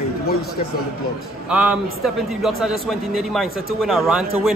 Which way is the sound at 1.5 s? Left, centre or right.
Centre.